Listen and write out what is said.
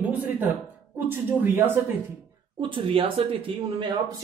दूसरी तरफ कुछ जो रियासतें थी उनमें आपसी।